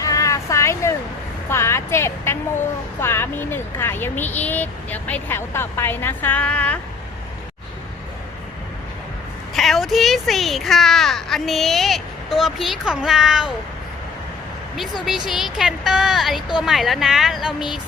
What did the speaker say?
ซ้าย 1 ขวา 7 แตงโมขวามี 1 ค่ะ ยังมีอีก เดี๋ยวไปแถวต่อไปนะคะ แถวที่ 4 ค่ะ อันนี้ตัวพีคของเรา มิ t ซูบิชิแคนเตอร์อันนี้ตัวใหม่แล้วนะ เรามี